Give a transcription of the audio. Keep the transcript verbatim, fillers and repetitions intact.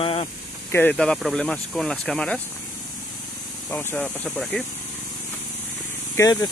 Que daba problemas con las cámaras. Vamos a pasar por aquí. Que